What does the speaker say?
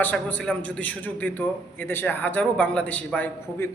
আশা করছিলাম যদি সুযোগ দিত, এদেশে হাজারো বাংলাদেশি ভাই খুবই।